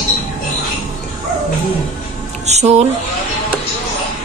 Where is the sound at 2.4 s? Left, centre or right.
Right.